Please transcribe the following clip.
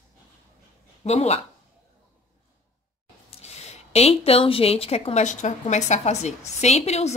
Vamos lá. Então, gente, que é como a gente vai começar a fazer? Sempre usando